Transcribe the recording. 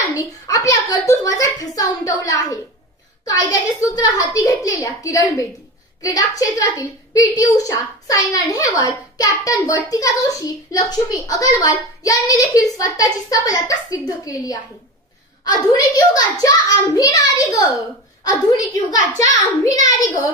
आपल्या कर्तृत्वाचा ठसा उमटवला आहे. कायद्याचे सूत्र हाती घेतलेल्या किरण बेदी, क्रीडा क्षेत्रातील PT Usha, Saina Nehwal, captain Vartika Joshi, Lakshmi Agarwal यांनी देखील स्वतःची सबलता सिद्ध केली आहे. आधुनिक युगाच्या आम्ही नारी ग, आधुनिक युगाच्या आम्ही नारी ग.